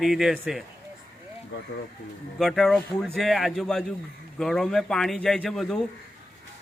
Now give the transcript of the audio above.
રહેશે. ગટરો ફૂલ છે, આજુબાજુ ઘરોમાં પાણી જાય છે બધું.